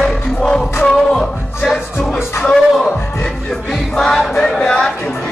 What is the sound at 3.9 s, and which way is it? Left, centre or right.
Music, centre.